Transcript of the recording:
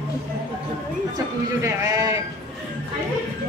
Setuju dewek.